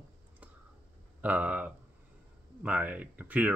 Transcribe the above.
My computer